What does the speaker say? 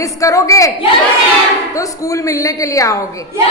Miss करोगे? तो school मिलने के लिए आओगे।